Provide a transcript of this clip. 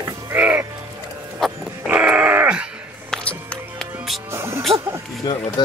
You do it with